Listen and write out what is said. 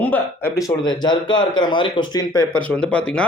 எப்படி சொல்கிறது, ஜர்க்காக இருக்கிற மாதிரி கொஸ்டின் பேப்பர்ஸ் வந்து பார்த்தீங்கன்னா.